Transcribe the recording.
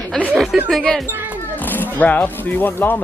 And this is again. Ralph, do you want llama